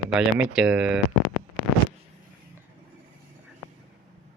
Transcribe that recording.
เรายังไม่เจอ